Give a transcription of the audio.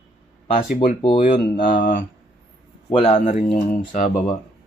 Possible po yun na wala na rin yung sa baba.